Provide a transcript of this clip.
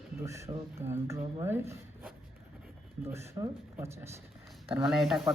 215 by 285। তার মানে এটা কত?